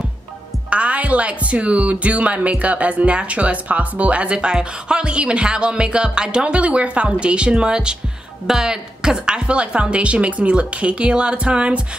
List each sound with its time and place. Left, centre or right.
0.7 s speech: right